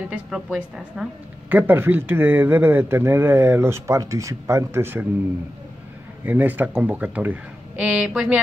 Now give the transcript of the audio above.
Propuestas, ¿no? ¿Qué perfil debe de tener los participantes en esta convocatoria? Pues mira,